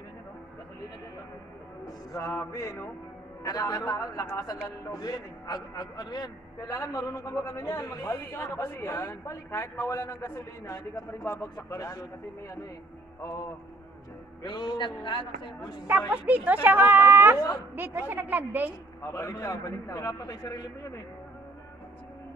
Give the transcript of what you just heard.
Gasolina dyan. Grabe, no? Nakakatakot, lakasan ng loob yan eh. Ano yan? Kailangan marunong ka mag ano yan. Balik ka, ano kasi yan. Kahit mawala ng gasolina, hindi ka pa rin babagsak yan. Kasi may ano eh. Oo. May nag-ano sa'yo. Tapos dito siya naglanding. Ah, balik daw, balik daw. Pinapatay sarili mo yan eh.